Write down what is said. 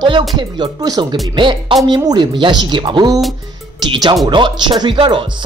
သွားရောက်ခဲ့ပြီးတော့တွေ့ဆုံခဲ့ပေမဲ့အောင်မြင်မှုတွေမရရှိခဲ့ပါဘူး။ဒီအကြောင်းကိုတော့ Cherry ကတော့